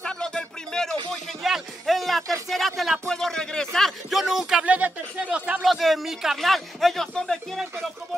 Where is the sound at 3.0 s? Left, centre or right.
Centre.